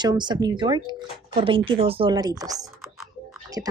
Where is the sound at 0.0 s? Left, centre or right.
Centre.